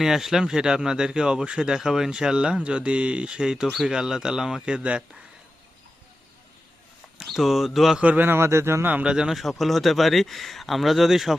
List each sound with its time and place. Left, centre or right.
0.0 s speech: centre
7.3 s speech: centre
8.0 s a man's voice: right
8.3 s speech: right
8.8 s a man's voice: right
9.0 s speech: centre
9.3 s speech: centre